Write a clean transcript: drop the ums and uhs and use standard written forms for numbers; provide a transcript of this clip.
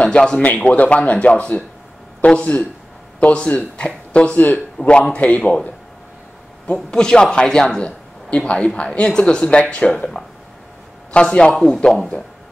转教室，美国的翻转教室都是 round table 的，不需要排这样子一排一排，因为这个是 lecture 的嘛，它是要互动的。